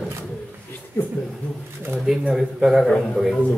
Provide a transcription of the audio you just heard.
Di na rin para.